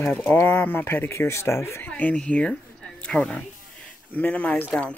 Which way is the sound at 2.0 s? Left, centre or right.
Centre.